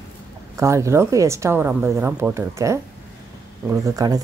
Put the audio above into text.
1/4 கிலோவுக்கு எக்ஸ்ட்ரா ஒரு 50 கிராம் போட்டிருக்கேன். உங்களுக்கு கணக்கு.